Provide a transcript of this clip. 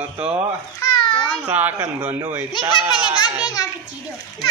To. Cha kan don nu ta.